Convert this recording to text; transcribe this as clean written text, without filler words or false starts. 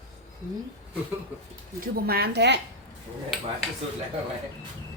มันคือประมาณแท้ มาที่สุดแล้วไหม